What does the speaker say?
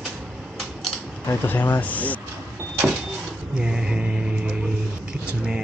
Arigatou gozaimasu. Yay! Kitsune.